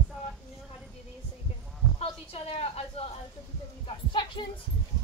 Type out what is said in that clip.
Know how to do these so you can help each other out, as well as because you've got instructions.